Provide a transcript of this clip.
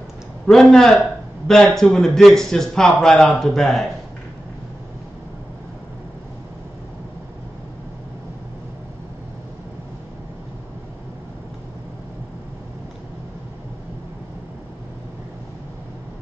Run that back to when the dicks just pop right out the bag.